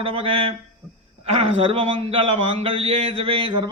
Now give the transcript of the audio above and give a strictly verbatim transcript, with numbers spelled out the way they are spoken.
நமக. சர்வமங்கள மாங்கல்யே சிவே சர்வ.